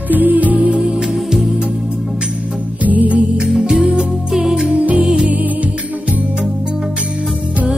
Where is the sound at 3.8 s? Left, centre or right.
Right.